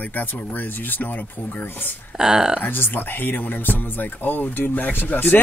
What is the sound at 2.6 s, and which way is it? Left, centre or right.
Speech, left.